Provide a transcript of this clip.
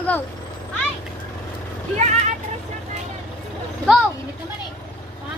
Go. Ay! Iya, aatras na tayo. Go! Init naman eh.